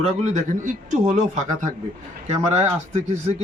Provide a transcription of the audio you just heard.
জোড়াগুলি দেখেন একটু হলেও ফাঁকা থাকবে, ক্যামেরায় আসতে কিছু।